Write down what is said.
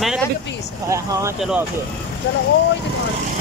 मैंने कभी खाया। हाँ चलो फिर। चलो वो ही दुकान।